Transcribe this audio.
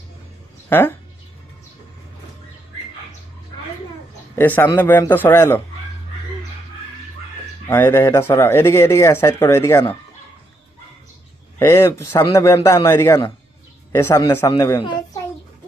হ্যাঁ, এই সামনে বয়ামটা সরাই লো। হ্যাঁ, এটা সরাও, এদিকে এদিকে সাইড করো, এদিকে আনো। এই সামনে বয়ামটা আনো, এদিকে আনো। এই সামনে সামনে বয়ামটা।